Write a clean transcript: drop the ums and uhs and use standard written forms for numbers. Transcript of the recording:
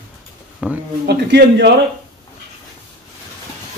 Đấy. À, cái Kiên nhớ đấy.